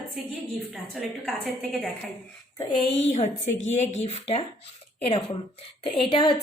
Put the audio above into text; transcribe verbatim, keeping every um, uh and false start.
হচ্ছে গিয়ে গিফটটা, চলো একটু কাছের থেকে দেখাই। তো এই হচ্ছে গিয়ে গিফটটা এরকম। তো এটা হচ্ছে।